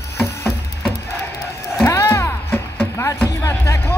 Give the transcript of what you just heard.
さあ、待ちに待った。